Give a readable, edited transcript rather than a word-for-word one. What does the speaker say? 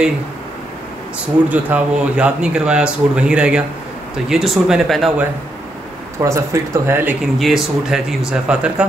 Suit जो था वो याद नहीं करवाया, सूट वहीं रह गया। तो ये जो सूट मैंने पहना हुआ है थोड़ा सा फिट तो है, लेकिन ये सूट है जी हुज़ैफ़ा अतर का।